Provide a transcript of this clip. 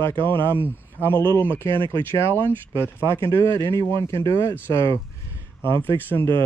Back on. I'm a little mechanically challenged, but if I can do it, anyone can do it. So I'm fixing to